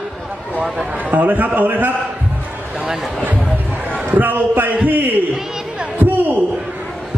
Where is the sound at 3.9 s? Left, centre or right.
Right.